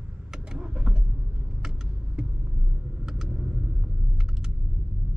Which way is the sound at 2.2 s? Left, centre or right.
Centre.